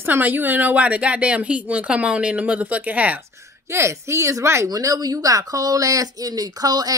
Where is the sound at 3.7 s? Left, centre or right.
Right.